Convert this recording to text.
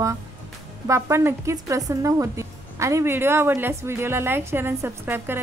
बाप्पा नक्कीच प्रसन्न होतील. आणि व्हिडिओ आवडल्यास व्हिडिओला लाईक, शेअर आणि सबस्क्राईब करायला.